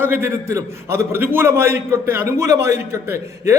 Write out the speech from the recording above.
സാഹചര്യത്തിലും അത് പ്രതികൂലമായിരിക്കട്ടെ അനുകൂലമായിരിക്കട്ടെ,